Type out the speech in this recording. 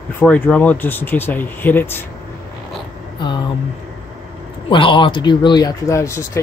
Before I Dremmel it, just in case I hit it. What I'll have to do really after that is just